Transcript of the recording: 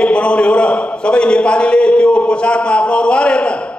बनाउने हो र सबै नेपालीले त्यो पोसाकमा आफ्नो अनुहार हेर्न।